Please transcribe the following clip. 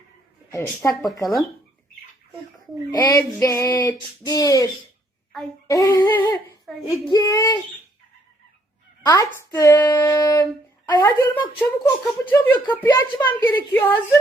Evet, tak bakalım. Evet. Bir. Ay. İki. Açtım. Ay hadi Irmak, çabuk ol, kapı çalıyor. Kapıyı açmam gerekiyor. Hazır.